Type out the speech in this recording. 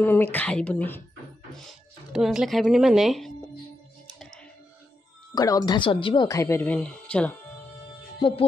ଆମେ ଖାଇବୁନି, ତୁ ଆସିଲେ ଖାଇବୁନି ମାନେ କୁଆଡ଼େ ଅଧା ସରିଯିବ, ଆଉ ଖାଇପାରିବେନି। ଚଲ, ମୋ ପୁଅ।